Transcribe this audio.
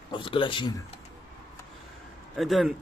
Of the collection. And then